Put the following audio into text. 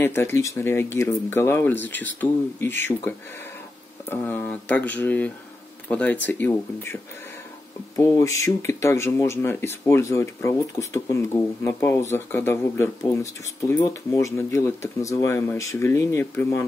Это отлично реагирует голавль, зачастую и щука. Также попадается и окунь еще. По щуке также можно использовать проводку Stop and Go. На паузах, когда воблер полностью всплывет, можно делать так называемое шевеление.